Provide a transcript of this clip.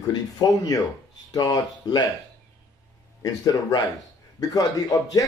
You could eat fonio, starchless, instead of rice. Because the